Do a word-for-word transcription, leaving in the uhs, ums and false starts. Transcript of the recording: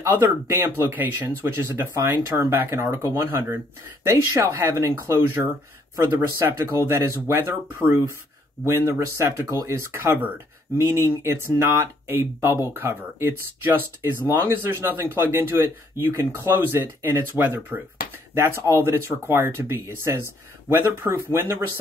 Other damp locations, which is a defined term back in Article one hundred, they shall have an enclosure for the receptacle that is weatherproof when the receptacle is covered, meaning it's not a bubble cover. It's just as long as there's nothing plugged into it, you can close it and it's weatherproof. That's all that it's required to be. It says weatherproof when the receptacle